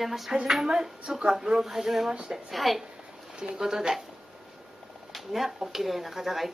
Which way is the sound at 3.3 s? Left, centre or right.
Centre.